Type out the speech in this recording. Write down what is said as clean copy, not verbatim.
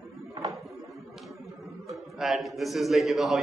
And this is like, you know, how